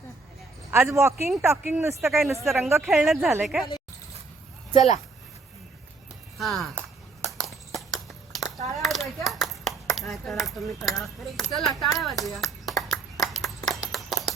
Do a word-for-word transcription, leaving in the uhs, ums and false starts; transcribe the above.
आज walking talking नुसतं काय, नुसतं रंग खेळणंच झालंय काय? चला. हा, टाळ्या वाजवायच्या. काय करा तुम्ही, करा. चला, टाळ्या वाजूया.